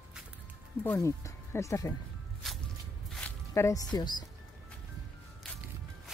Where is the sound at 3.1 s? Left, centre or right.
Centre.